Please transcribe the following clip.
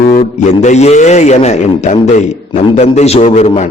எந்தையே என என் தந்தை, நம் தந்தை சிவபெருமான்.